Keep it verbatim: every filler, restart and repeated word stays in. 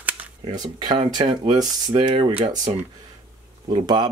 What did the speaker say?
We got some content lists there. We got some little bob.